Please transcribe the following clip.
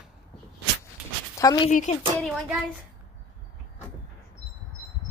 Tell me if you can see anyone, guys.